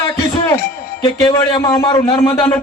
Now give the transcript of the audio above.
રાખીશું કે કેવડિયામાં અમારું નર્મદાનું.